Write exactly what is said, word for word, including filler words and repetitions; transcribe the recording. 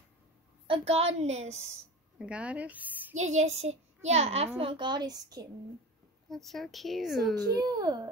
A goddess. A goddess? Yeah, yes, yeah, Aphmau goddess kitten. That's so cute. So cute.